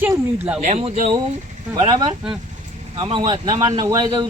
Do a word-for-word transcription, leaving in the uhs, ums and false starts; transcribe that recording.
કેવું ન્યૂઝ લાવું? લે હું જઉં, બરાબર? હમ. હમણાં હું આજના માર નવાઈ જઉં.